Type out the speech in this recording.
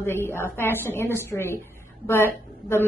The fashion industry, but the